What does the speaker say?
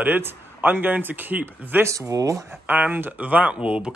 I'm going to keep this wall and that wall.